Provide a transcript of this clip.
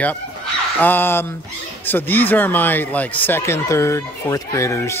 Yep. So these are my like second, third, fourth graders.